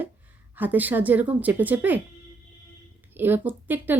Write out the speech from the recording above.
হাতের সাহায্যে এরকম চেপে চেপে এবার প্রত্যেকটা।